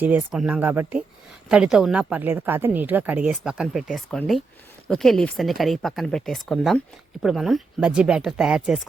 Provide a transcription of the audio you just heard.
వేసుకుంటున్నాం కాబట్టి తడితో ఉన్నా పర్లేదు, కాకపోతే నీట్గా కడిగేసి పక్కన పెట్టేసుకోండి. ఓకే, లీవ్స్ అన్ని కడిగి పక్కన పెట్టేసుకుందాం. ఇప్పుడు మనం బజ్జీ బ్యాటర్ తయారు చేసుకుందాం.